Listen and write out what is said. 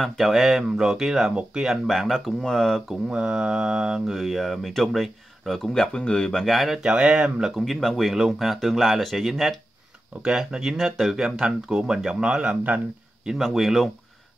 Chào em, rồi cái là một cái anh bạn đó cũng người miền Trung đi, rồi cũng gặp cái người bạn gái đó, chào em, là cũng dính bản quyền luôn ha. Tương lai là sẽ dính hết. Ok, nó dính hết từ cái âm thanh của mình, giọng nói là âm thanh dính bản quyền luôn.